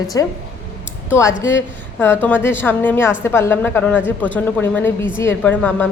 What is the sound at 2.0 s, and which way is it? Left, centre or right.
Speech, centre.